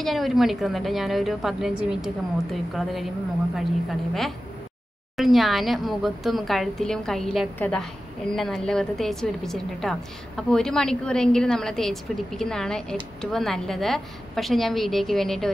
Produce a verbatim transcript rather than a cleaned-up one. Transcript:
ഞാൻ ഒരു മണിക്കൂറൊന്നുമല്ല, ഞാനൊരു പതിനഞ്ച് മിനിറ്റൊക്കെ മുഖത്ത് വെക്കുള്ളൂ. അത് കഴിയുമ്പോൾ മുഖം കഴുകി കളയുവേ. അപ്പോൾ ഞാൻ മുഖത്തും കഴുത്തിലും കയ്യിലൊക്കെ ദാ എണ്ണ നല്ല വെറുതെ തേച്ച് പിടിപ്പിച്ചിട്ടുണ്ട് കേട്ടോ. അപ്പോൾ ഒരു മണിക്കൂറെങ്കിലും നമ്മളെ തേച്ച് പിടിപ്പിക്കുന്നതാണ് ഏറ്റവും നല്ലത്. പക്ഷേ ഞാൻ വീഡിയോയ്ക്ക് വേണ്ടിയിട്ട്.